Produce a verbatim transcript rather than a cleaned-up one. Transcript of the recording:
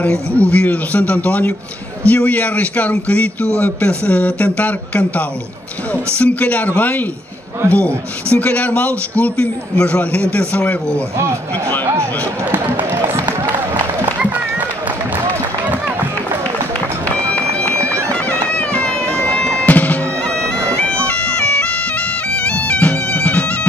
O Vira do Santo António, e eu ia arriscar um bocadito a, pensar, a tentar cantá-lo. Se me calhar bem, bom. Se me calhar mal, desculpem-me, mas olha, a intenção é boa. Muito bem, muito bem.